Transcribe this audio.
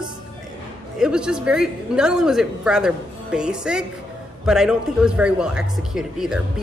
It was just very, not only was it rather basic, but I don't think it was very well executed either.